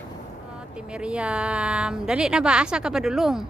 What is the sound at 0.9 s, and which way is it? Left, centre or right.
A woman's voice, centre.